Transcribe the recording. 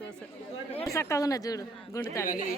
చక్కగా ఉన్నది చూడు గుండు తల్లి.